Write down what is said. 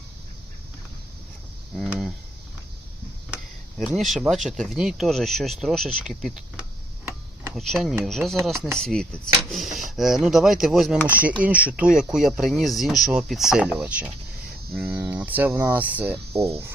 Вірніше, бачите, в ній теж щось трошечки під. Хоча ні, вже зараз не світиться. Ну, давайте візьмемо ще іншу, ту, яку я приніс з іншого підсилювача. Це в нас OFF.